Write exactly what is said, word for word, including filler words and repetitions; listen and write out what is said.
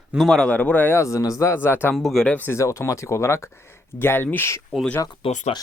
Numaraları buraya yazdığınızda zaten bu görev size otomatik olarak gelmiş olacak dostlar.